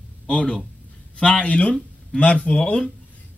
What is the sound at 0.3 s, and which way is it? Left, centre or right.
Speech, left.